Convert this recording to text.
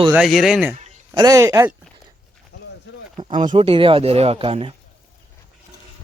રાજી રહીને. અરે હાલ, આમાં છૂટી રહેવા દે રેવા કાને.